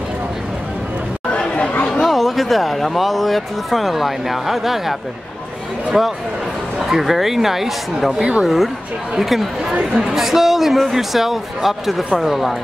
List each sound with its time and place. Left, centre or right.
1.3 s chatter: left
2.0 s speech: centre
5.9 s speech: centre